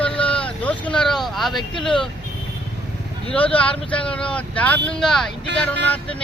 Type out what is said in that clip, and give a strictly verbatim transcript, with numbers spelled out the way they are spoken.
దోసుకున్నారో ఆ వ్యక్తులు ఈరోజు ఆర్మీ సంఘంలో దారుణంగా ఇంటికాడ ఉన్న.